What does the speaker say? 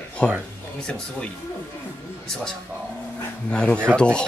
はい。店もすごい忙しかった。なるほど。